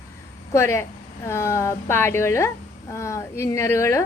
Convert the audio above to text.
കുറേ പാഡുകൾ, ഇന്നറുകൾ.